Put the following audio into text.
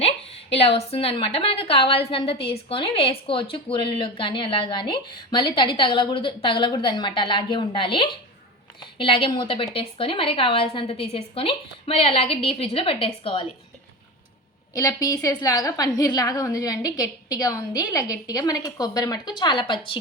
ఇలా వస్తుందన్నమాట. మనకు కావాల్సినంత తీసుకొని వేసుకోవచ్చు కూరలలోకి కానీ అలా కానీ. మళ్ళీ తడి తగలకూడదు అనమాట, అలాగే ఉండాలి. ఇలాగే మూత పెట్టేసుకొని మరి కావాల్సినంత తీసేసుకొని మరి అలాగే డీ ఫ్రిడ్జ్లో పెట్టేసుకోవాలి. ఇలా పీసెస్ లాగా పన్నీర్ లాగా ఉంది చూడండి, గట్టిగా ఉంది. ఇలా గట్టిగా మనకి కొబ్బరి మటుకు చాలా పచ్చి.